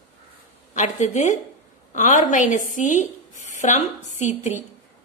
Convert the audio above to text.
அடுத்தது R minus C from C3.